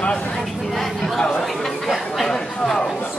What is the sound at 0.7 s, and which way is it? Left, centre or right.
Speech, centre.